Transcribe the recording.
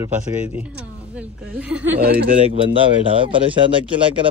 फंस गई थी। हाँ बिल्कुल। और इधर एक बंदा बैठा हुआ है परेशान, अकेला अकेला।